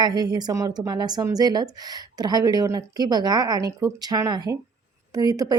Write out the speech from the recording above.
आहे हे समोर तुम्हाला समजेलच. तर हा व्हिडिओ नक्की बघा आणि खूप छान आहे. तर इथं.